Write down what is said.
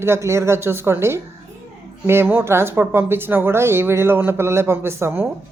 క్లియర్గా చూసుకోండి. మేము ట్రాన్స్పోర్ట్ పంపించినా కూడా ఈ వీడియోలో ఉన్న పిల్లలే పంపిస్తాము.